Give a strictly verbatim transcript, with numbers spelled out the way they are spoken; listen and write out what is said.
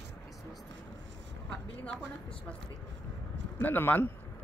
Christmas tree. Ah, bili nga ako ng Christmas tree. Na naman.